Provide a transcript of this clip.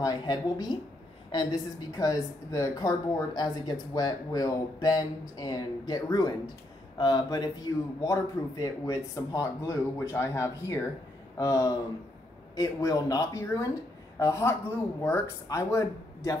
My head will be. And this is because the cardboard, as it gets wet, will bend and get ruined. But if you waterproof it with some hot glue, which I have here, it will not be ruined. Hot glue works. I would definitely